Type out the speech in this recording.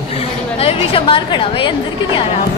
अरे ऋषभ बाहर खड़ा हुआ है, अंदर क्यों नहीं आ रहा?